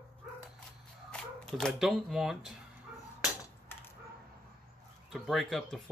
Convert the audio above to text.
Because I don't want to break up the